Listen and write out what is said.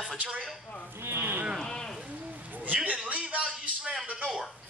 A trail. You didn't leave out, you slammed the door.